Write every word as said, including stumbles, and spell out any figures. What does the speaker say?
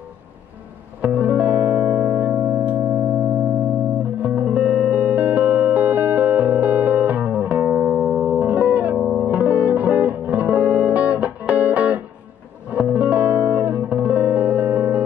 (no speech)